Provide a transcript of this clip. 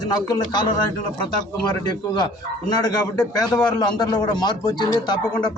హక్కులను కాలరాయడంలో ప్రతాప్ కుమార్ రెడ్డి ఎక్కువగా ఉన్నాడు కాబట్టి పేదవారిలో అందరిలో కూడా మార్పు వచ్చింది. తప్పకుండా.